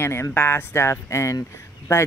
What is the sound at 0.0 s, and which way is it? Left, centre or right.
Speech, left.